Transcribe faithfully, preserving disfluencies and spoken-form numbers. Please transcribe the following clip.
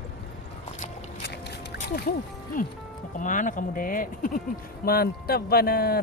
Uh, hmm, mau kemana kamu, Dek? Mantap benar.